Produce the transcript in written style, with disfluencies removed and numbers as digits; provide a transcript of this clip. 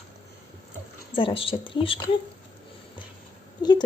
Зараз ще трішки. І